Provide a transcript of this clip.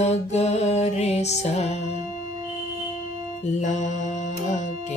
ग रे सा ला।